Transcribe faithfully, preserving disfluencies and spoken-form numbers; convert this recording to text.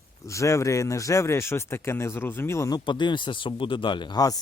Жевріє, не жевріє, щось таке незрозуміло. Ну, подивимося, що буде далі. Газ.